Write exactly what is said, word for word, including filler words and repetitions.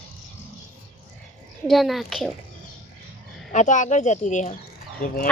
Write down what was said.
જો નાખ્યો. આ તો આગળ જતી રહે.